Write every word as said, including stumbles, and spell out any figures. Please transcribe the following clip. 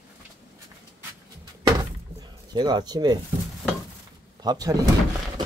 제가 아침에 밥 차리기.